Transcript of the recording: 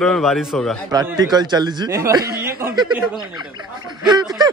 ବାରିଶ ହୋଗା। Practical ଚାଲିଛି।